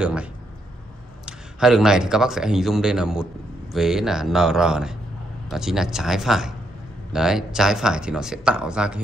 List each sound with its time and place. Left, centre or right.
0.0 s a man's voice: centre